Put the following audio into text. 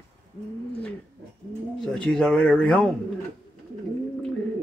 So she's already rehomed.